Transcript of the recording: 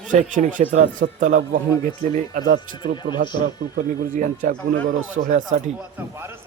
शैक्षणिक क्षेत्रात स्वतःला वाहून घेतलेले अजातशत्रू प्रभाकरराव कुलकर्णी गुरुजी यांच्या गुणगौरव सोहळ्यासाठी.